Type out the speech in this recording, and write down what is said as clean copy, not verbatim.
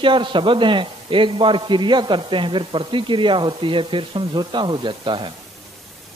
चार शब्द हैं, एक बार क्रिया करते हैं, फिर प्रतिक्रिया होती है, फिर समझौता हो जाता है।